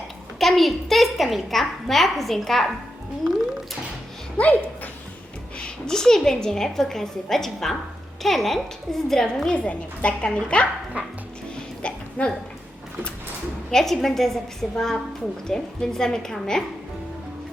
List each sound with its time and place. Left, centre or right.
0.3 s a woman's voice: centre
4.4 s speech: left
5.5 s a woman's voice: centre
11.0 s speech: right
11.8 s hiccup: centre
13.7 s a woman's voice: centre